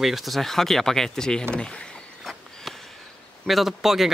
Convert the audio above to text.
Viikosta se hakijapaketti siihen, niin me tuota poikien.